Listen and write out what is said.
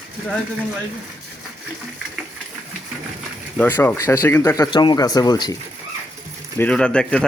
দর্শক, শেষে কিন্তু একটা চমক আছে বলছি, ভিডিওটা দেখতে।